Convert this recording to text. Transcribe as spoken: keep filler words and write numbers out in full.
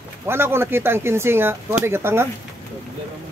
Wala ko nakita ang kinse nga tuwa di gatangag.